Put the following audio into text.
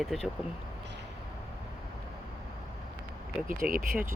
얘도 조금 여기저기 피워준.